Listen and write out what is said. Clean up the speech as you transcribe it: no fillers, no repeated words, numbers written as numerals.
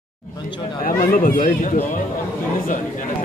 ئەمان مەبە دوای ڤیدیۆ.